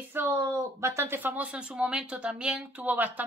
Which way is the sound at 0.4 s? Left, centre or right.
Right.